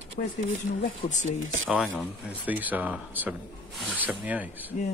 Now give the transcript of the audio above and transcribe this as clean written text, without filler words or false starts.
Where's the original record sleeves? Oh, hang on. These are 78. Yeah.